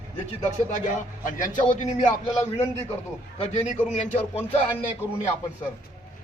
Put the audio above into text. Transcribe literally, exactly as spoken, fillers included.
याची दक्षता घ्या आणि यांच्या वतीने मी आपल्याला विनंती करतो का जेणेकरून यांच्यावर कोणता अन्याय करू नये आपण सर.